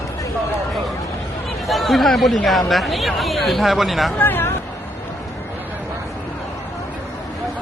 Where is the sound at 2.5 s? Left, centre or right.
Centre.